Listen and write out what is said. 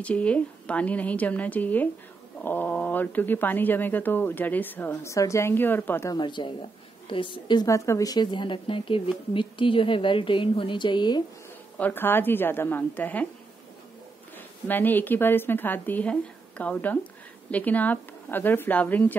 चाहिए, पानी नहीं जमना चाहिए, और क्योंकि पानी जमेगा तो जड़ें सड़ जाएंगी और पौधा मर जाएगा। तो इस बात का विशेष ध्यान रखना है कि मिट्टी जो है वेल ड्रेन्ड होनी चाहिए और खाद ही ज़्यादा मांगता है। मैंने एक ही बार इसमें खाद दी है, काउ डंग, लेकिन आप अगर फ्लावरिंग